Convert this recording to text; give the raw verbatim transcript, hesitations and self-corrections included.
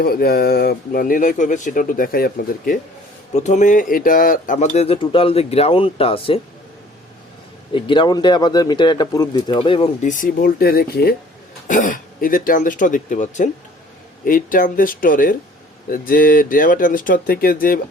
আহ, নির্ণয় করবেন সেটা একটু দেখাই আপনাদেরকে। প্রথমে এটা আমাদের যে টোটাল যে গ্রাউন্ডটা আছে, এই গ্রাউন্ডে আমাদের মিটারে একটা প্রুফ দিতে হবে এবং ডিসি ভোল্টে রেখে এই যে ট্রানজিস্টর দেখতে পাচ্ছেন, এই ট্রানজিস্টরের যে ড্রাইভার ট্রানজিস্টর থেকে যে।